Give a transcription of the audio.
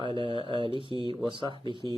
Ala alihi ve sahbihi.